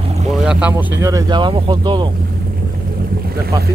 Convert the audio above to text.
Bueno, ya estamos, señores, ya vamos con todo. Despacito.